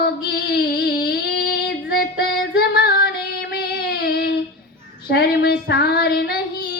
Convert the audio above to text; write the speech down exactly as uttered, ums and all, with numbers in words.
होगी इज्जत जमाने में, शर्मसार नहीं.